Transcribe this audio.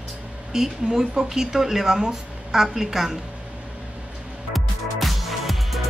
Y muy poquito le vamos aplicando.